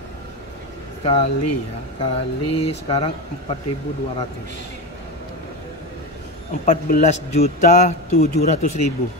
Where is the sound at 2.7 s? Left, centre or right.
Centre.